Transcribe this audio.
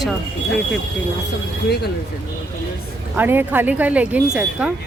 अच्छा, 350ला. सगळे कलर्स आहेत, कलर्स. आणि हे खाली काय लेगिन्स आहेत का?